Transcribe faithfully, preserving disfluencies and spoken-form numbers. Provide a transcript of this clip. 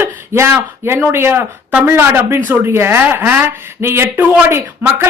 ஏன் என்னுடைய தமிழ்நாடு அப்படின்னு சொல்றிய? ஆ? நீ எட்டு கோடி மக்கள்.